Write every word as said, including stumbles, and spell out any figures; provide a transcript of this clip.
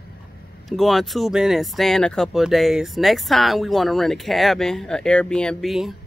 Going tubing and staying a couple of days. Next time we want to rent a cabin, an Airbnb.